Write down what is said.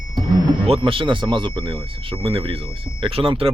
От машина сама зупинилася, щоб ми не врізалися. Якщо нам треба.